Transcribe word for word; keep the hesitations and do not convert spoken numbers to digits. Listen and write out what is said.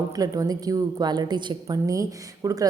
Outlet வந்து Q quality check பண்ணி கொடுக்குற.